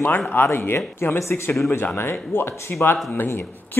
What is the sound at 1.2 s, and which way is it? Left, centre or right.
Speech, left.